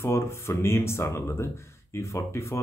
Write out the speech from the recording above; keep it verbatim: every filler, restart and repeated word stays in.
Four phonemes ആണുള്ളത്. ഈ forty four.